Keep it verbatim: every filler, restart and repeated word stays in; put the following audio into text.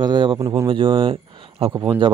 आप अपने फ़ोन में जो है आपका फ़ोन जब।